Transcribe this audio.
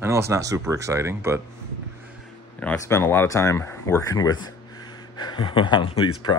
I know it's not super exciting, but you know, I've spent a lot of time working with on these